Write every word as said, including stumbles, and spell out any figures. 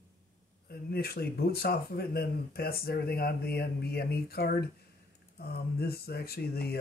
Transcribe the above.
Initially boots off of it and then passes everything on to the N V M E card. Um, this is actually the